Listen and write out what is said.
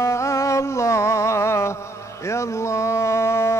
الله يا الله.